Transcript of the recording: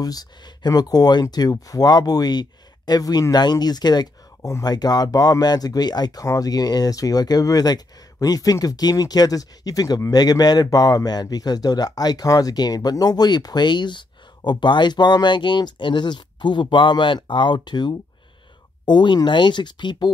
Him according to probably every 90s kid, like, oh my god, Bomberman's a great icon of the gaming industry. Like, everybody's like, when you think of gaming characters, you think of Mega Man and Bomberman because they're the icons of gaming. But nobody plays or buys Bomberman games, and this is proof of Bomberman R2. Only 96 people